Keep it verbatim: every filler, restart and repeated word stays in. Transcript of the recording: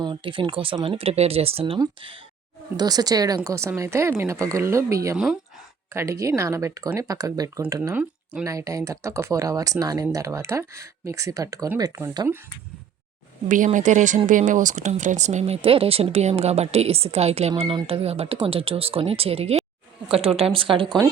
Tiffin కోసం అని prepare చేస్తున్నాం. దోశ చేయడం కోసం అయితే మినపగుళ్ళు, బియ్యము కడిగి నానబెట్టుకొని పక్కకు పెట్టుకుంటున్నాం. నైట్ అయిన తర్వాత ఒక ఫోర్ అవర్స్ నానిన తర్వాత మిక్సీ పట్టుకొని పెట్టుకుంటాం. బియ్యం అయితే రేషన్ బియ్యమే పోసుకుంటాం ఫ్రెండ్స్. మేమైతే రేషన్ బియ్యం కాబట్టి ఇసుక ఇట్లా ఏమైనా ఉంటుంది కాబట్టి కొంచెం చూసుకొని చెరిగి ఒక టూ టైమ్స్ కడుక్కొని.